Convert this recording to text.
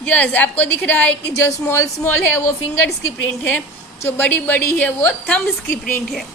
Yes, आपको दिख रहा है कि जो स्मॉल स्मॉल है वो फिंगर्स की प्रिंट है, जो बड़ी बड़ी है वो थम्स की प्रिंट है।